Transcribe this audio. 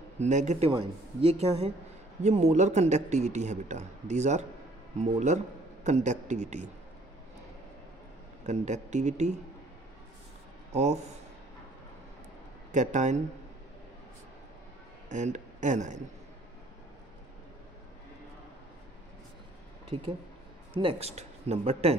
Negative ion, ये क्या है? ये मोलर कंडक्टिविटी है बेटा, these are molar conductivity, conductivity of cation and anion. ठीक है, नेक्स्ट नंबर 10।